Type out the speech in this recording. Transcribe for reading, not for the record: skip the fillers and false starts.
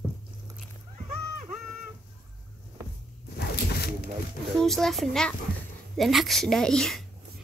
Who's laughing now? The next day.